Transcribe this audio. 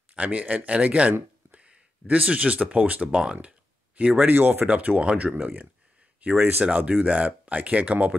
I mean, and again, this is just to post a bond. He already offered up to 100 million. He already said, I'll do that. I can't come up with